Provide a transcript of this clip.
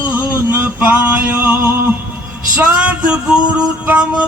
ન પાયો. સદગુરુ તમ.